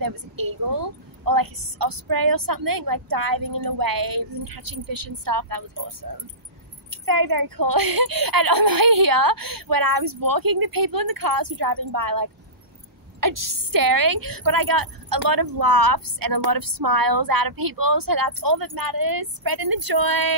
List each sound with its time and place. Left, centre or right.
0.0 s a woman's voice: right